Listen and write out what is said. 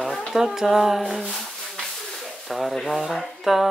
따따 따라라라따.